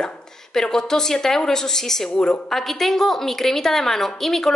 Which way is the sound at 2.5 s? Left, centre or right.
Centre.